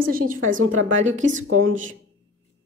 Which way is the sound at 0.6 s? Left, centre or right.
Right.